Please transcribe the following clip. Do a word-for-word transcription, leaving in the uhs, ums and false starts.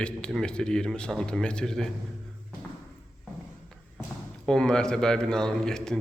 yeddi metr iyirmi santimetrdir. on mərtəbəli binanın yeddinci.